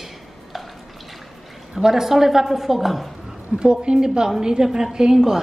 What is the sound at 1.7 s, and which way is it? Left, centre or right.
A woman's voice, centre.